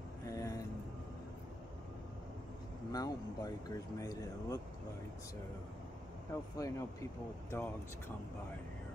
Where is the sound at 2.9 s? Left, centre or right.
Centre.